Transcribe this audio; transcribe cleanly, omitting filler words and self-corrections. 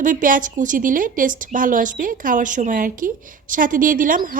তবে পেঁয়াজ কুচি দিলে টেস্ট ভালো আসবে খাওয়ার সময় আর কি। সাথে দিয়ে দিলাম।